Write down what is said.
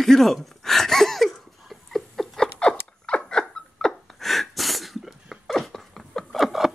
Get up.